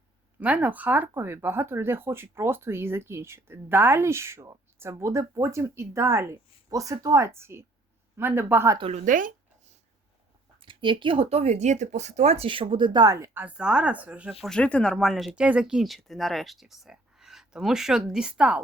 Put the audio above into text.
У мене в Харкові багато людей хочуть просто її закінчити. Далі що? Це буде потім і далі. По ситуації. У мене багато людей, які готові діяти по ситуації, що буде далі. А зараз вже пожити нормальне життя і закінчити нарешті все. Тому що дістало.